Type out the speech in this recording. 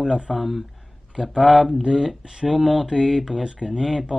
La femme, capable de surmonter presque n'importe.